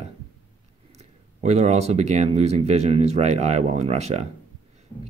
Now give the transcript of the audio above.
Euler also began losing vision in his right eye while in Russia.